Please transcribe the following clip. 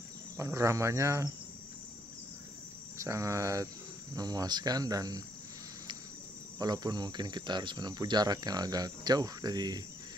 Panoramanya sangat memuaskan dan walaupun mungkin kita harus menempuh jarak yang agak jauh dari